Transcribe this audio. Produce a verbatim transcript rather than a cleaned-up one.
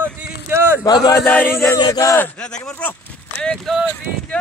तीन चार। बाबा तारी जय जयकार। एक दो तीन।